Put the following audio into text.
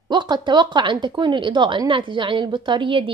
وقد توقع أن تكون الإضاءة الناتجة عن البطارية D.